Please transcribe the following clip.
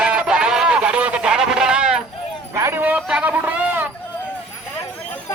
ಗಾಡಿ ಹೋಗಕ್ಕೆ ಜಾಗ ಬಿಡ್ರಣ, ಗಾಡಿ ಹೋಗಕ್ ಜಾಗ ಬಿಡ್ರು.